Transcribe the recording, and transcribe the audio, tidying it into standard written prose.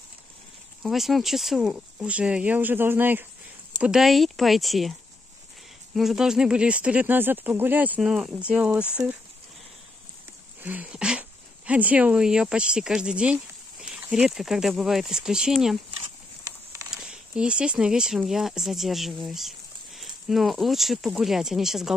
В 8 часу уже, я уже должна их подоить пойти. Мы уже должны были 100 лет назад погулять, но делала сыр. А делаю я почти каждый день. Редко, когда бывает исключение. И, естественно, вечером я задерживаюсь. Но лучше погулять. Они сейчас